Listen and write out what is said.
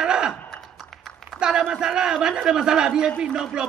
Tak ada masalah. Mana ada masalah? DAP no problem.